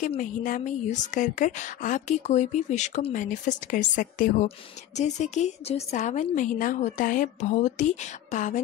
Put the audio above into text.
के महीना में यूज़ कर कर आपकी कोई भी विश को मैनिफेस्ट कर सकते हो। जैसे कि जो सावन महीना होता है बहुत ही पावन।